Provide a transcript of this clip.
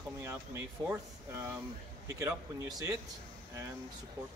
Coming out May 4th. Pick it up when you see it and support.